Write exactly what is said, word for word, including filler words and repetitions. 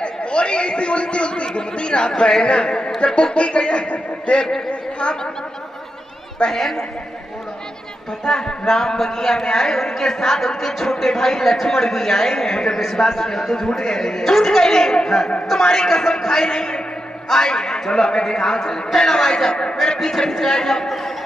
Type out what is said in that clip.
घोड़ी ऐसी उल्टी उल्टी घूमती रहती बहन जब बुक्की गई देख। हाँ बहन, पता राम बगिया में आए, उनके साथ उनके छोटे भाई लक्ष्मण भी आए हैं। मुझे विश्वास नहीं, तू झूठ कह रही है। झूठ कह रही है? हाँ। तुम्हारी कसम खाई नहीं है। आए। चलो हमें दिखाओ, चले। चलो आ जाओ, मेरे पीछे पीछे आ जाओ।